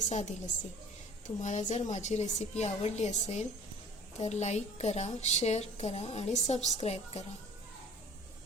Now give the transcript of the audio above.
साधी लस्सी. तुम्हाला जर माझी रेसिपी आवडली असेल तर लाईक करा, शेअर करा आणि सबस्क्राईब करा.